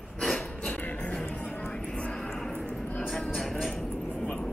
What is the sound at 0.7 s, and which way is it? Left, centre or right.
Music, left.